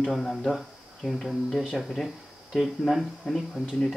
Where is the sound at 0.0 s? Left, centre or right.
Centre.